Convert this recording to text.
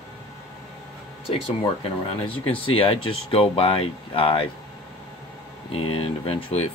Take some working around. As you can see, I just go by eye, and eventually it